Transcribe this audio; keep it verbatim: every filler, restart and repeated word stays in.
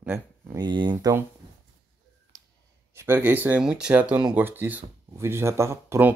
né? E então, espero que isso é muito chato, eu não gosto disso. O vídeo já tava pronto.